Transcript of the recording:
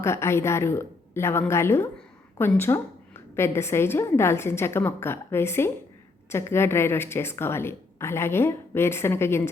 ఒక 5-6 లవంగాలు, కొంచెం పెద్ద సైజు దాల్చిన చెక్క ముక్క వేసి చక్కగా డ్రై రోస్ట్ చేసుకోవాలి. అలాగే వేరుశనగ గింజ.